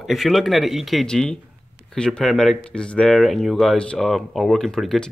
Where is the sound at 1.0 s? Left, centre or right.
Centre.